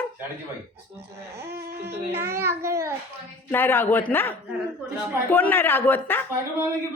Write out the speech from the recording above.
नाही रागवत ना? कोण नाही रागवत ना?